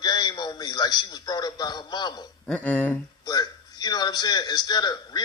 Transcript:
Game on me, like she was brought up by her mama. But you know what I'm saying? Instead of